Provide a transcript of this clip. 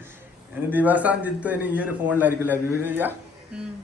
ഇനി ദിവസം ജിത്തു ഇനി ഈ ഒരു ഫോണിലായിരിക്കില്ലേ വ്യൂ ചെയ്യാ.